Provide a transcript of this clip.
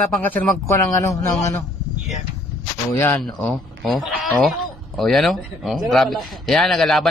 Nahirapan kasi magkuha ng ano. Oh, yan. Oh, oh, oh. Oh, yan oh. Oh, grabe. Yan, nagalaban.